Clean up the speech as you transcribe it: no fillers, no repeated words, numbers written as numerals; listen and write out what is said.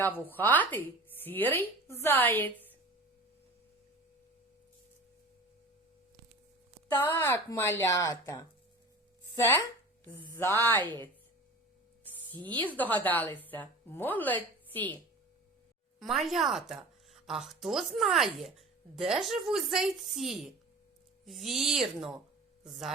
Вухатий сірий заєць. Так, малята, це заєць. Всі здогадалися, молодці. Малята, а хто знає, де живуть зайці? Вірно,